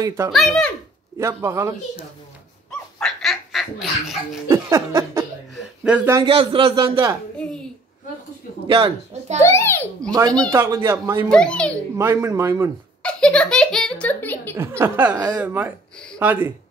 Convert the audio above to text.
Maymun. Yap bakalım. Neslihan gel, sıra sende. Gel. Maymun taklidi yap, maymun. Maymun, maymun. Evet, hadi.